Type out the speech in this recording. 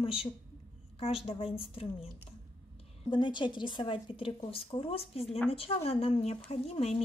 Помощью каждого инструмента. Чтобы начать рисовать петриковскую роспись, для начала нам необходимо иметь